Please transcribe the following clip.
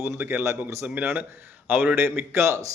പോകുന്നത് കേരള കോൺഗ്രസ് എമ്മിനാണ്. അവരുടെ മിക്ക